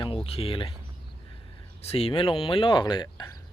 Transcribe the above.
ยังโอเคเลย สีไม่ลงไม่ลอกเลย